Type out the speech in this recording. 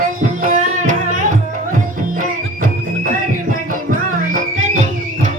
ಮಣಿ ಮಾಲೀಕ.